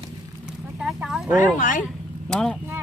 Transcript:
Phải không mày? Nó đó.